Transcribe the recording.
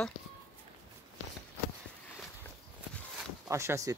Așa se